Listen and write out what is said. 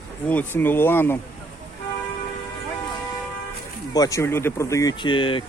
Вулицями Луану. Бачив, люди продають.